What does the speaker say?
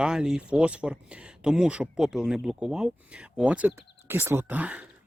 Калій, фосфор. Тому, щоб попіл не блокував, оцет, кислота.